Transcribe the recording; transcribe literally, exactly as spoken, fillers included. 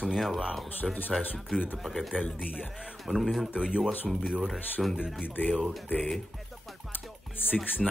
Ahí abajo, o sea, tú sabes, suscríbete para que esté al día. Bueno, mi gente, hoy yo voy a hacer un video de reacción del video de six.